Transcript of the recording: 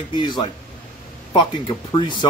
These like fucking Capri Sun.